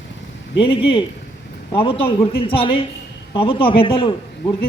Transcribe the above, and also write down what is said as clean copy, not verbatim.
దీనికి ప్రభుత్వం గుర్తించాలి, ప్రభుత్వ పెద్దలు.